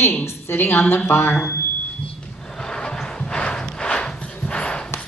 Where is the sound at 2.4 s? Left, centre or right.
Centre.